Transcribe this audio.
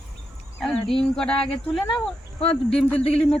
আমি ডিম কটা আগে তুলে নেবো। ও ডিম তুলতে গেলে।